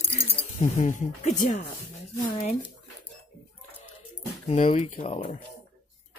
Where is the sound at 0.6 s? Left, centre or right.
Left.